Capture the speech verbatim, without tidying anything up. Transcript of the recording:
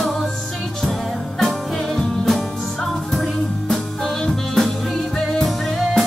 Fossi certa che non soffri, ti rivedrei.